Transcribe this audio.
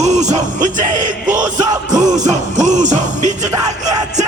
구속 문재인 구속 구속 구속 민주당 해체.